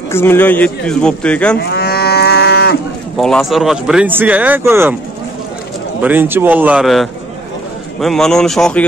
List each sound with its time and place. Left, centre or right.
0.1 s speech: centre
1.7 s cattle: left
3.2 s speech: centre
6.0 s a man's voice: centre